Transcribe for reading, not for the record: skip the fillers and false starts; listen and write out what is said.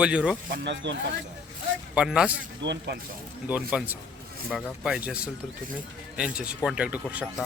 00. 50 255. 50. 255. 255. बघा, पाहिजे असेल तर तुम्ही यांच्याशी कॉन्टॅक्ट करू शकता.